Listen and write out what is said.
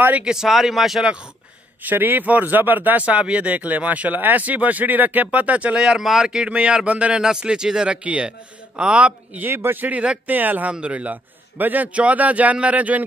सारी की सारी माशाल्लाह शरीफ और ज़बरदस्त। आप ये देख ले माशाल्लाह, ऐसी बछड़ी रखे पता चले यार मार्केट में यार बंदे ने नस्ली चीजें रखी है। आप ये बछड़ी रखते हैं अल्हम्दुलिल्लाह। भाईजान 14 जानवर हैं जो।